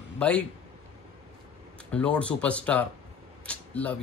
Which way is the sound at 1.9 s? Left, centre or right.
Centre.